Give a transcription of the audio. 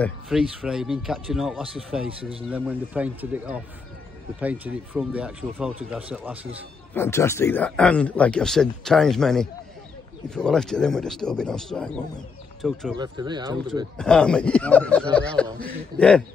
Freeze framing, catching all Lasser's faces, and then when they painted it off, they painted it from the actual photographs at Lasser's. Fantastic that. And like I've said times many, if it were left to them, we'd have still been on strike, won't we? Too true. Left to me, I would have been. Yeah.